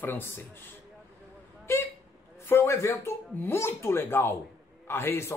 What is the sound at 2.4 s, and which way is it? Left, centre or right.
Speech, left.